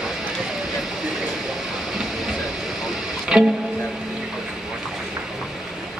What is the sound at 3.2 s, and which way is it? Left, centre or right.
Music, centre.